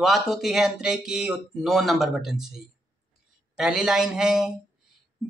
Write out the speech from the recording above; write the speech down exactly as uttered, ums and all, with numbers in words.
शुरुआत होती है अंतरे की नौ नंबर बटन से। पहली लाइन है।